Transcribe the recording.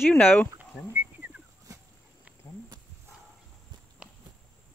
You know. Come. Come.